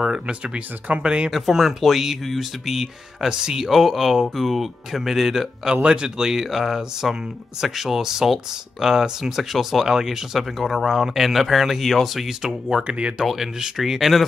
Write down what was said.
MrBeast's company, a former employee who used to be a COO who committed allegedly some sexual assaults, some sexual assault allegations have been going around, and apparently he also used to work in the adult industry. And then of